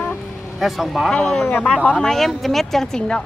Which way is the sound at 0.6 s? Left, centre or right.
Centre.